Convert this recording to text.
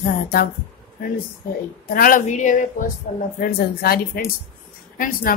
Friends, இதனால் வீடியோவே post பண்ணல ஃப்ரெண்ட்ஸ், அது sorry friends. Friends, நான்.